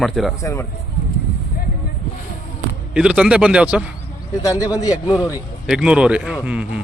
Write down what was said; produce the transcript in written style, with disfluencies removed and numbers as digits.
ಮಾಡ್ತೀರಾ? ಸೇಲ್ ಮಾಡ್ತೀವಿ. ಇದ್ರ ತಂದೆ ಬಂದು ಯಾವ್ದು ಸರ್? ಇದು ತಂದೆ ಬಂದು ಯಗ್ನೂರು ರೀ. ಯಗ್ನೂರು ರೀ. ಹ್ಞೂ ಹ್ಞೂ.